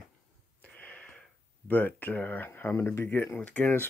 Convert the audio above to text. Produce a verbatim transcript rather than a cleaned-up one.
But uh, I'm gonna be getting with Guinness.